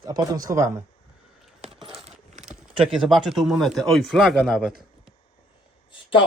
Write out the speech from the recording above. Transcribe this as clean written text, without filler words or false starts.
A potem schowamy. Czekaj, zobaczę tą monetę. Oj, flaga nawet. 100.